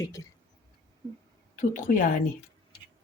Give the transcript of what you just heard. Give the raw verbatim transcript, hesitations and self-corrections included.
Şekil. Tutku yani.